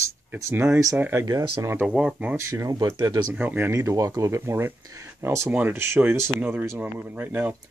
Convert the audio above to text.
It's nice, I guess. I don't have to walk much, you know, but that doesn't help me. I need to walk a little bit more, right? I also wanted to show you, this is another reason why I'm moving right now.